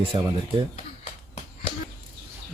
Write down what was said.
দিয়েছে আমাদেরকে।